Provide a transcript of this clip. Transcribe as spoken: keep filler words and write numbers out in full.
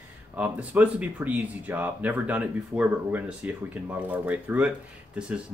Um, it's supposed to be a pretty easy job. Never done it before, but we're going to see if we can muddle our way through it. This is